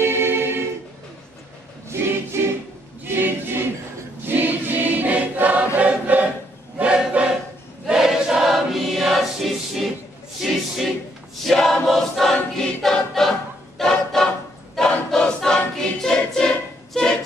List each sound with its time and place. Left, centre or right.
0.0 s a capella: right
1.9 s choir: right; by 9.8 s centre
11.4 s choir: centre
13.7 s a sound: centre
14.8 s choir: centre